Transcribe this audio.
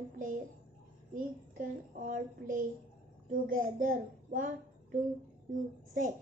Play. We can all play together. What do you say?